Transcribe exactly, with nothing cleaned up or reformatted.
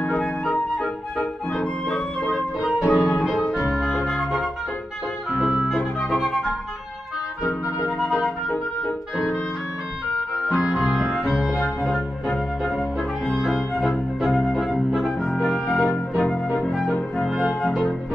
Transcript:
(no speech)